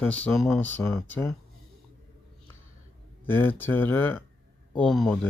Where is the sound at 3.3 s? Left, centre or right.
Centre.